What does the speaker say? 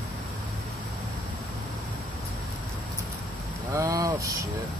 Oh, shit.